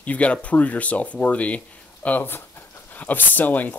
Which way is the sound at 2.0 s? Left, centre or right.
Left.